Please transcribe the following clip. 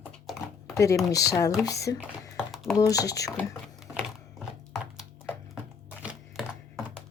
Перемішали все ложечкою.